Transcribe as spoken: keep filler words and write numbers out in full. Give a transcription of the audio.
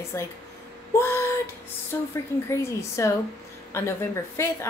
Like, what? So freaking crazy. So on November fifth,